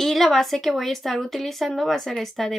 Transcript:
Y la base que voy a estar utilizando va a ser esta de